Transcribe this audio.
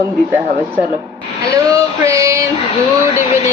দিতে হবে, চলো। Hello friends, good evening.